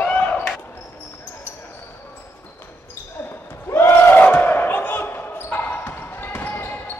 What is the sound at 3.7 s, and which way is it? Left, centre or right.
Basketball bounce, left.